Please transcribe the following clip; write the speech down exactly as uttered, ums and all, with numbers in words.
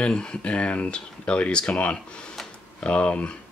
In and L E Ds come on. Um,